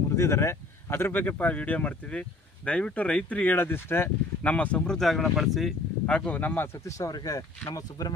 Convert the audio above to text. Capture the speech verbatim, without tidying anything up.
ಮುರಿದಿದ್ದಾರೆ. ಅದ್ರ ಬಗ್ಗೆ ಪ ವಿಡಿಯೋ ಮಾಡ್ತೀವಿ. ದಯವಿಟ್ಟು ರೈತರಿಗೆ ಹೇಳೋದಿಷ್ಟೇ, ನಮ್ಮ ಸಮೃದ್ಧ ಆಗ್ರನ ಬಳಸಿ ಹಾಗೂ ನಮ್ಮ ಸತೀಶ್ ಅವರಿಗೆ ನಮ್ಮ ಸುಬ್ರಹ್ಮಣ್ಯ.